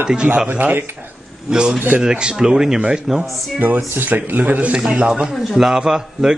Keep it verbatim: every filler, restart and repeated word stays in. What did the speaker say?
Did you have that? Cake. No. Did it explode in your mouth? No? No, it's just like, look at this, like lava. Lava. Look.